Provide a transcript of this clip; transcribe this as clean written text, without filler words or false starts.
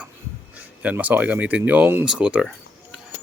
Yan, mas okay gamitin yung scooter.